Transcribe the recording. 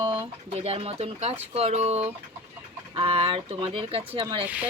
যে যার মতন কাজ করো। আর তোমাদের কাছে আমার একটা